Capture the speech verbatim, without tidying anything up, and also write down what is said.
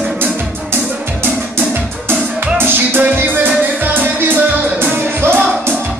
Și de nimeni n-are milă. Solo!